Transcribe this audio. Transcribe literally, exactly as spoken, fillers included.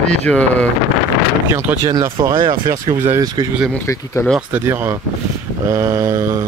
Oblige euh, ceux qui entretiennent la forêt à faire ce que vous avez, ce que je vous ai montré tout à l'heure, c'est-à-dire euh, euh,